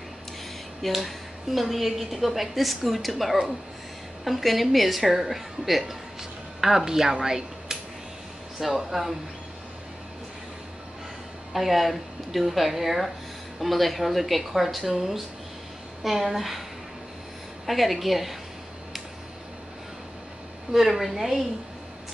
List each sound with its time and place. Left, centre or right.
0.8 s a woman's voice: centre
8.5 s a woman's voice: centre
11.5 s a woman's voice: centre
13.6 s a woman's voice: centre
17.6 s a woman's voice: centre
20.7 s speech: centre